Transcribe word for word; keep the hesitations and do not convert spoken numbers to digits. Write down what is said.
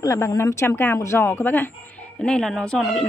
Là bằng năm trăm k một giò các bác ạ. Cái này là nó do nó bị.